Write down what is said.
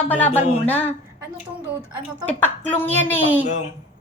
Balabal muna. Ano tong ano to? Tipaklong yan eh. Tipaklong.